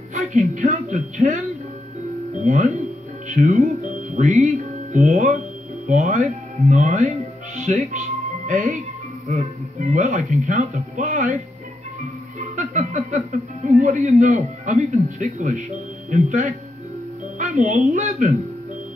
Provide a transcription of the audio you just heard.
I can count to 10. 1, 2, 3, 4, 5, 9, 6, 8. Well, I can count to 5. What do you know? I'm even ticklish. In fact, I'm all living.